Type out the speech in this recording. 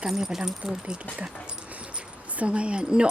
Kami walang tubig ito. So ngayon, no.